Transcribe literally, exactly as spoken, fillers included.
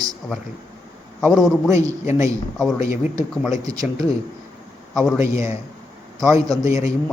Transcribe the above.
அவர்கள். அவர் ஒரு முறை என்னை அவருடைய வீட்டுக்கும் அழைத்துச் சென்று அவருடைய தாய் தந்தையரையும்.